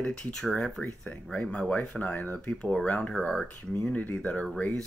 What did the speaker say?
To teach her everything, right? My wife and I and the people around her are a community that are raising.